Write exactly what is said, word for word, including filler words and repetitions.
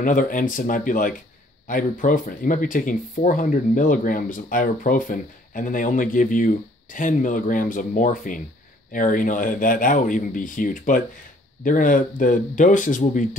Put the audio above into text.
Another N SAID might be like ibuprofen. You might be taking four hundred milligrams of ibuprofen, and then they only give you ten milligrams of morphine. Or, you know, that, that would even be huge. But they're gonna, the doses will be